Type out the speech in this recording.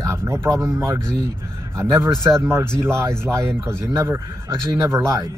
I have no problem with Mark Z. I never said Mark Z is lying, because he never, actually never lied.